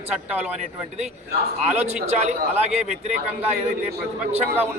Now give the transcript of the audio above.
చట్టాలు అనేటువంటిది ఆలోచించాలి. అలాగే వ్యతిరేకంగా ఏదైతే ప్రతిపక్షంగా ఉన్న